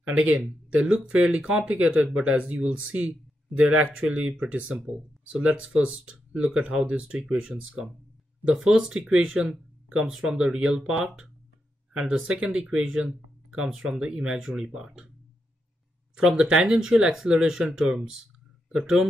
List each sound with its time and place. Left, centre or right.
0.0 s speech: centre
16.2 s speech: centre